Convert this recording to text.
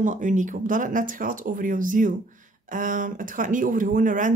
Uniek, omdat het net gaat over jouw ziel. Het gaat niet over gewoon een random.